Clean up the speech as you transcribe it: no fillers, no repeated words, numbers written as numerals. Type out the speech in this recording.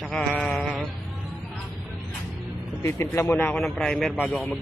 Tsaka titimpla muna ako ng primer bago ako mag